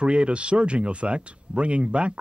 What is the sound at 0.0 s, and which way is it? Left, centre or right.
Speech, right.